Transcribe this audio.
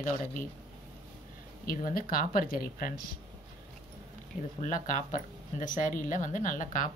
இதோட வீவ். இது வந்து காப்பர் ஜரி ஃப்ரெண்ட்ஸ். இது ஃபுல்லாக காப்பர். இந்த சேரீயில் வந்து நல்லா காப்பர்.